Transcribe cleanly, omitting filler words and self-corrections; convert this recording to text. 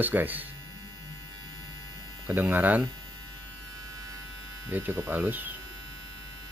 Guys, kedengaran dia cukup halus.